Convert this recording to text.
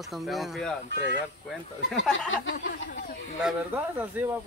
También. Tengo que ir a entregar cuentas. La verdad es así, va.